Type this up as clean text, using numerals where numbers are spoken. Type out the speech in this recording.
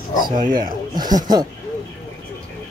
So yeah.